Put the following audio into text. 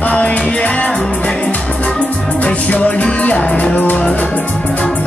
I am. Surely I will.